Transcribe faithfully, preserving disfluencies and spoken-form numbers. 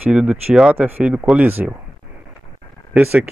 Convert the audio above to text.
Filho do teatro, é filho do Coliseu. Esse aqui.